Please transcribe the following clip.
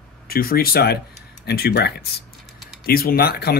Two for each side and two brackets. These will not come